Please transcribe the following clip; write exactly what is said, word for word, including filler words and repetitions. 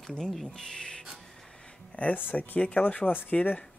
Que lindo, gente. Essa aqui é aquela churrasqueira.